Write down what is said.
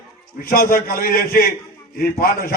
విశ్వాసం కలిగజేసి ఈ పాఠశాల.